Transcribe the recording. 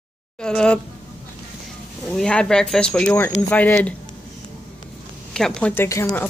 Shut up. We had breakfast, but you weren't invited. Can't point the camera up.